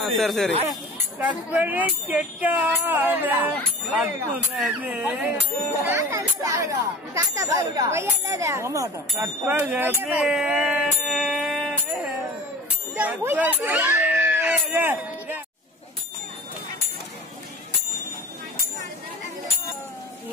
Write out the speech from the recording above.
சரி சரி. கற்பனை கெட்டாத அற்புதமே. கற்பகமே. கற்பகமே.